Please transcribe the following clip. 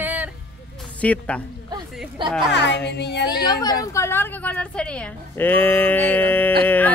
Cita. Sí. Ay, mi niña linda. Si yo fuera un color, ¿qué color sería? Negro.